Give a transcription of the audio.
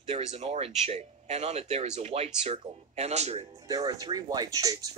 There is an orange shape, and on it there is a white circle, and under it, there are three white shapes.